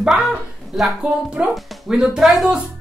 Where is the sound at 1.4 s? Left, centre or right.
Centre.